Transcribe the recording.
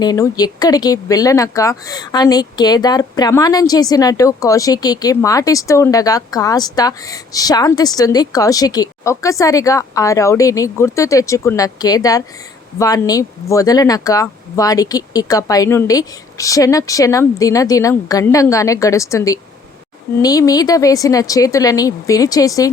నేను ఎక్కడికి వెళ్ళనక్క అని కేదార్ ప్రమాణం చేసినట్టు కౌశికి మాటిస్తూ ఉండగా కాస్త శాంతిస్తుంది కౌశికి. ఒక్కసారిగా ఆ రౌడీని గుర్తు తెచ్చుకున్న కేదార్, వాణ్ణి వదలనక్క, వాడికి ఇక పైనుండి క్షణ క్షణం దినదినం గండంగానే గడుస్తుంది. నీ మీద వేసిన చేతులని విరిచేసి.